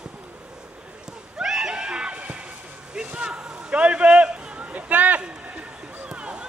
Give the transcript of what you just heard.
Schuiven! Ik.